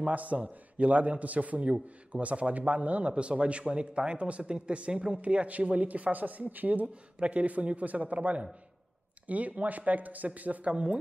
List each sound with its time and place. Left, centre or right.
0.1 s a man's voice: right